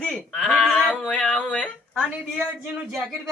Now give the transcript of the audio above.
આ હું હે, આ હું હે? આની ડીઆરજી નું જેકેટ.